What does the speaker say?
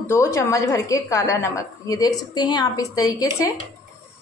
2 चम्मच भर के काला नमक। ये देख सकते हैं आप इस तरीके से।